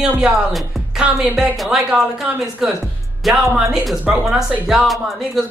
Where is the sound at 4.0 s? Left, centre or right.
Centre.